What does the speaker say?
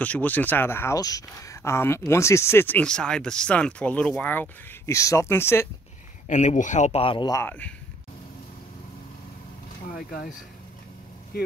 Because it was inside of the house. Once it sits inside the sun for a little while, it softens it and it will help out a lot. All right, guys, here.